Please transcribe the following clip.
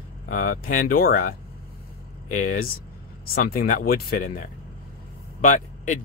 Pandora is something that would fit in there. But it